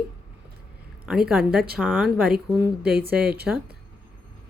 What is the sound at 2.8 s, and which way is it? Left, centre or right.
Speech, right.